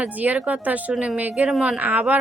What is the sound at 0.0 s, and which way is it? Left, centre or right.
A woman's voice, right.